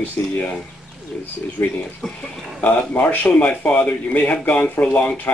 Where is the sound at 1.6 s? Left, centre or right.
Left.